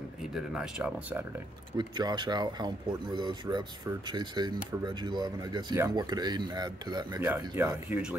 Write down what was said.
He did a nice job on Saturday. With Josh out, how important were those reps for Chase Hayden, for Reggie Love, and I guess even what could Aiden add to that mix? Yeah, hugely.